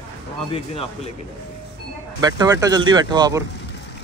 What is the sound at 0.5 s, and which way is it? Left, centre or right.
Speech, centre.